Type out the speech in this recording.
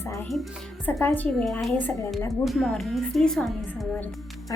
आहे. सकाळची वेळ आहे. सगळ्यांना गुड मॉर्निंग, श्री स्वामी समर्थ.